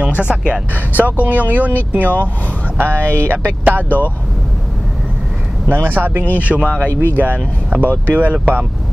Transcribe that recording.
Sasakyan. So kung yung unit nyo ay apektado ng nasabing issue, mga kaibigan, about fuel pump,